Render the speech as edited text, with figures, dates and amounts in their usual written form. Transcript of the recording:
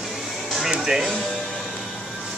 You mean Dane?